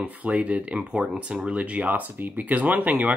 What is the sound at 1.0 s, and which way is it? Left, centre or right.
Speech, centre.